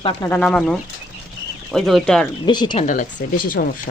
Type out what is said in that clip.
পাখনাটা নামানো, ওই যে ওইটার বেশি ঠান্ডা লাগছে, বেশি সমস্যা।